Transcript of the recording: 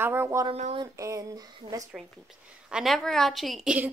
Sour watermelon and mystery peeps. I never actually